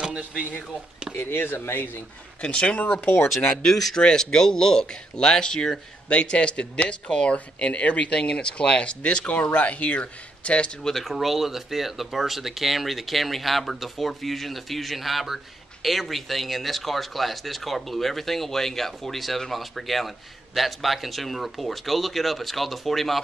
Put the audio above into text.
On this vehicle, it is amazing. Consumer Reports, and I do stress, go look. Last year, they tested this car and everything in its class. This car right here tested with the Corolla, the Fit, the Versa, the Camry, the Camry Hybrid, the Ford Fusion, the Fusion Hybrid, everything in this car's class. This car blew everything away and got 47 miles per gallon. That's by Consumer Reports. Go look it up. It's called the 40 mile